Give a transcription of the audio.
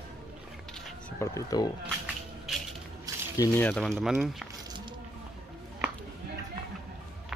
Seperti itu. Gini ya teman-teman.